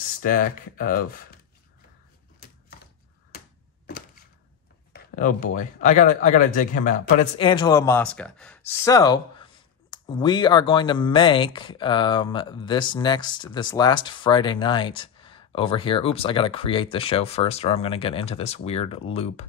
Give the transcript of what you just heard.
Stack of, oh boy, I gotta dig him out, but it's Angelo Mosca. So we are going to make this last Friday night over here. Oops, I gotta create the show first or I'm gonna get into this weird loop.